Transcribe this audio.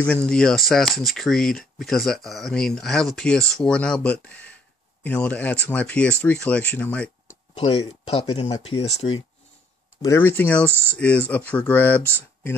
Even the Assassin's Creed, because I mean, I have a PS4 now, but, you know, to add to my PS3 collection, I might pop it in my PS3. But everything else is up for grabs.